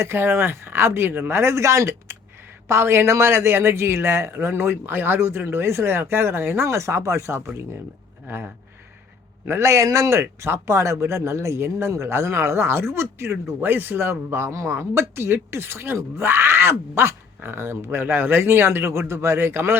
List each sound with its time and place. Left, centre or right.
0.0 s speech: right